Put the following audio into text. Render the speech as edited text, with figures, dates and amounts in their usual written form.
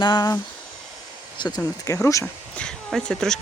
На що це в нас таке? Груша? Бачите, трошки.